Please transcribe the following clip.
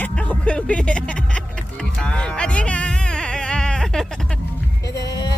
เอาคือพี่ สวัสดีครับ สวัสดีค่ะ เดี๋ยว